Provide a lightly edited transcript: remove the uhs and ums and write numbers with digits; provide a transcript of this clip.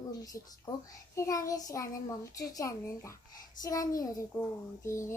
움직이고 세상의 시간은 멈추지 않는다. 시간이 흐르고 우리는.